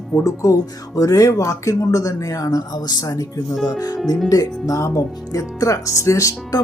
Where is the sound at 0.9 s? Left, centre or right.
Left.